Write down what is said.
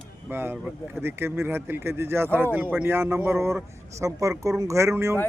बर बर कधी कमी राहतील, कधी जास्त राहतील, पण या नंबरवर संपर्क करून घरून येऊन.